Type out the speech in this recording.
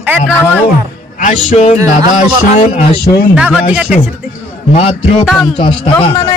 At round. Asun, dada, asun, asun, dada, asun. Matro 50 taka.